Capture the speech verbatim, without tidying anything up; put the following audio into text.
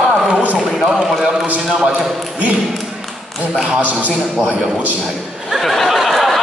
啊，佢好熟面口，我哋諗到先啦，或者，咦，你係咪夏韶聲啊？我係啊，好似係。